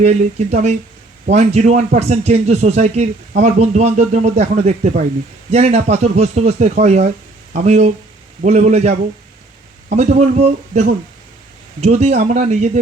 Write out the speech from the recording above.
Really, কিন্তু আমি 0.01% change সোসাইটির আমার বন্ধুবান্ধবদের মধ্যে এখনও দেখতে পাইনি। জানি না, পাথর ঘষতে ঘষতে ক্ষয় হয়, আমিও বলে বলে যাব। আমি তো বলবো, দেখুন, যদি আমরা নিজেদের